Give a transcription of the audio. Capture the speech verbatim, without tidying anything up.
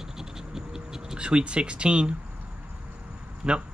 Sweet sixteen. Nope.